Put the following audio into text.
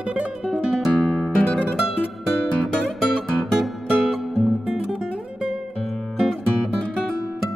(no speech)